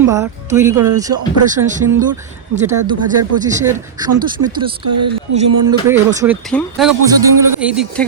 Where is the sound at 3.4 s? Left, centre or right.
Centre.